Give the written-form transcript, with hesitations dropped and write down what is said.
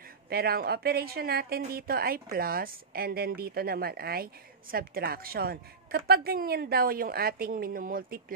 Pero ang operation natin dito ay plus, and then dito naman ay subtraction. Kapag ganyan daw yung ating minumultiply,